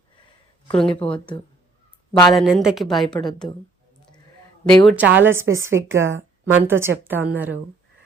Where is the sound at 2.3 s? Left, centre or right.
Centre.